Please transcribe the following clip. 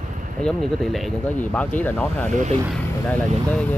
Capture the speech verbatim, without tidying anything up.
Nó giống như cái tỷ lệ những cái gì báo chí là nói hay là đưa tin. Thì đây là những cái.